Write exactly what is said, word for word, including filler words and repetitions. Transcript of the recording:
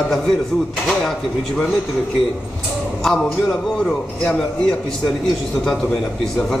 Davvero tutto, poi anche principalmente perché amo il mio lavoro e amo, io a Pistoia, io ci sto tanto bene a Pistoia.